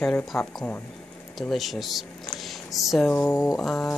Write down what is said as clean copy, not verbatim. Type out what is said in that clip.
Cheddar popcorn. Delicious. So,